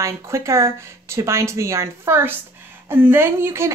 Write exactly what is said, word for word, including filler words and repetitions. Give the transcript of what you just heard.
Bind quicker to bind to the yarn first, and then you can